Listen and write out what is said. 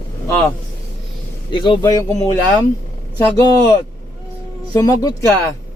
Oh. Ikaw ba yung kumulam? Sagot! Sumagot ka.